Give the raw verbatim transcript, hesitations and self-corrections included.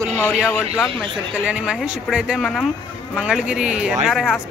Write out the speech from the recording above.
Maurya world blog, myself Kalyani Mahesh. ఇప్పుడైతే మనం Mangalagiri NRI hospital.